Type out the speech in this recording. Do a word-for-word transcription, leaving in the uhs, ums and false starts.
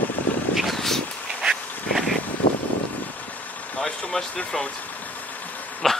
No, it's too much different.